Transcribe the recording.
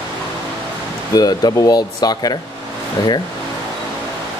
The double-walled stock header right here.